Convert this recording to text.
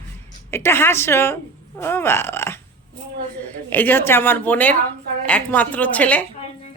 একটু হাসো। ও বাবা, এই যে হচ্ছে আমার বোনের একমাত্র ছেলে।